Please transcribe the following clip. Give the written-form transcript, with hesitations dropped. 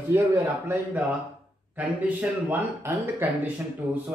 Here we are applying the condition 1 and condition 2. So